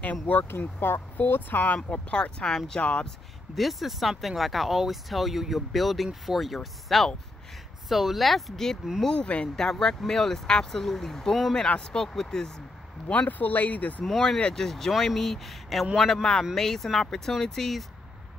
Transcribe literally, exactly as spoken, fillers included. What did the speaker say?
And working full-time or part-time jobs. This is something, like I always tell you, you're building for yourself. So let's get moving. Direct mail is absolutely booming. I spoke with this wonderful lady this morning that just joined me in one of my amazing opportunities.